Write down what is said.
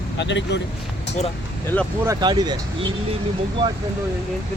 ಆ ಕಡೆಗೆ ನೋಡಿ, ಪೂರ ಎಲ್ಲ ಪೂರ ಕಾಡಿದೆ. ಇಲ್ಲಿ ನೀವು ಮಗು ಹಾಕೊಂಡು.